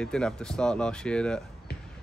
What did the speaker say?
Didn't have the start last year that